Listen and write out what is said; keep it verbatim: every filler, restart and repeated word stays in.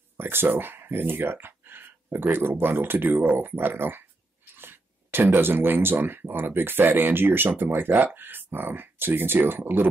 Like so. And you got a great little bundle to do, oh, I don't know, ten dozen wings on, on a big fat Angie or something like that. Um, so you can see a, a little